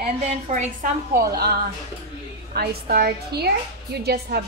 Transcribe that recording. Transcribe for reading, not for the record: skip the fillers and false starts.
And then for example, I start here. You just have